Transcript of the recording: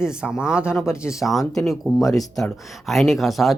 సమాధానపరిచి శాంతిని కుమ్మరిస్తాడు. ఆయనకు అసాధ్యం.